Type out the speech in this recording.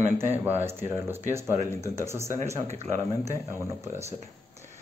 Va a estirar los pies para el intentar sostenerse, aunque claramente aún no puede hacerlo.